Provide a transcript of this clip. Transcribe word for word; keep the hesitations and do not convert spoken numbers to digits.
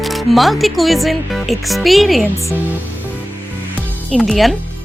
Multi cuisine experience, Indian.